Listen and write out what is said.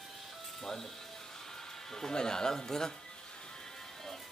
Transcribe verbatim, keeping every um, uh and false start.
Mana? Kok nggak nyala lampunya, Kang?